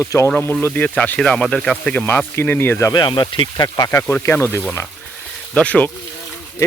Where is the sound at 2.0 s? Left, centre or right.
Left.